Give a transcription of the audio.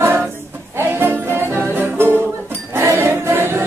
Elle est pleine de courbes, elle est pleine.